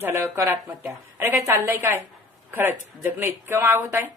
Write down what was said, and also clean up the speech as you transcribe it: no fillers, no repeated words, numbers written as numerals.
झालं कर आत्महत्या. अरे काय चाललंय काय? खरंच जगणं इतकं महाग होत आहे.